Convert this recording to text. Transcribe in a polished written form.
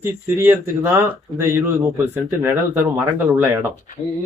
திரியறதுக்கு தான் இந்த 20-30 சென்ட் நிழல் தரும் மரங்கள் உள்ள இடம்.